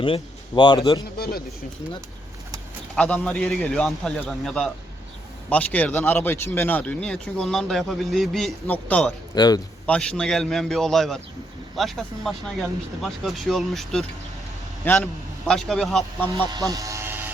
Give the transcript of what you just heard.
Vardır. Ya şimdi böyle düşünsünler. Adamlar yeri geliyor Antalya'dan ya da başka yerden araba için beni arıyor. Niye? Çünkü onların da yapabildiği bir nokta var. Evet. Başına gelmeyen bir olay var. Başkasının başına gelmiştir, başka bir şey olmuştur. Yani başka bir haplan maplan.